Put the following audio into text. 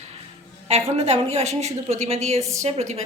এখনও তেমন কেউ আসেনি, শুধু প্রতিমা দিয়ে এসছে। প্রতিমা।